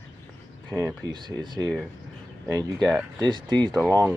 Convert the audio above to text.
Pan piece is here, and you got these the long